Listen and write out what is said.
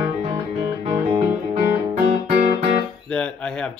That I have.